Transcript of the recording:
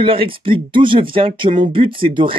Je leur explique d'où je viens, que mon but c'est de